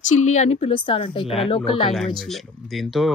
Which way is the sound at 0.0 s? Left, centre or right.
Left.